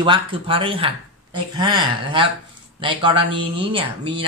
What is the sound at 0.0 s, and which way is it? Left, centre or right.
Speech, centre.